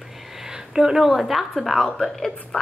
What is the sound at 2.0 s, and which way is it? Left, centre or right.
Speech, centre.